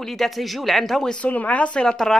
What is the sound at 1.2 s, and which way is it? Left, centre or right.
Speech, left.